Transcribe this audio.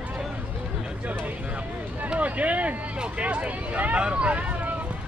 Come on, Gary. Go, Casey. Got a battle, buddy.